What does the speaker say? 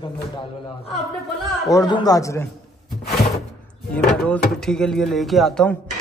अंदर डाल वाला और दूँ गाजरें, ये मैं रोज़ पिट्ठी के लिए लेके आता हूँ।